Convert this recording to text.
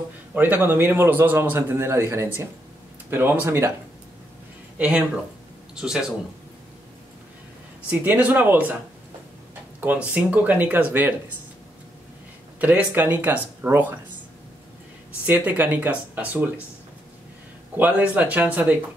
Ahorita cuando miremos los dos vamos a entender la diferencia, pero vamos a mirar. Ejemplo, suceso 1. Si tienes una bolsa con 5 canicas verdes, 3 canicas rojas, 7 canicas azules, ¿cuál es la chance de